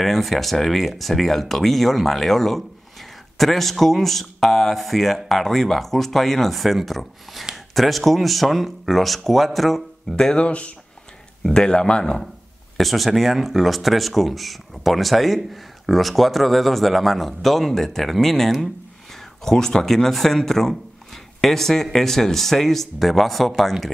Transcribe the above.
Referencia sería el tobillo, el maleolo. 3 kuns hacia arriba, justo ahí en el centro. 3 kuns son los 4 dedos de la mano. Esos serían los 3 kuns. Lo pones ahí, los 4 dedos de la mano. Donde terminen, justo aquí en el centro, ese es el 6 de bazo páncreas.